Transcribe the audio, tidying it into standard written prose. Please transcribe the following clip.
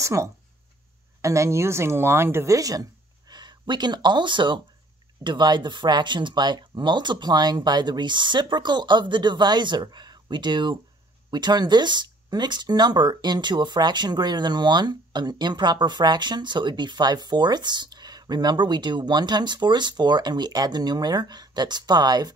Decimal. And then using long division. We can also divide the fractions by multiplying by the reciprocal of the divisor. We turn this mixed number into a fraction greater than 1, an improper fraction, so it would be 5/4. Remember, we do 1 times 4 is 4, and we add the numerator, that's 5.